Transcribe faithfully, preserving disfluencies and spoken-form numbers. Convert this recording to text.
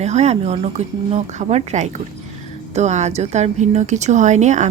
হয় আমি অন্য কোনো খাবার ট্রাই করি। তো আজও তার ভিন্ন কিছু হয়নি।